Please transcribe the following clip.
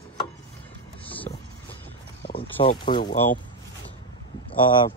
So that works out pretty well.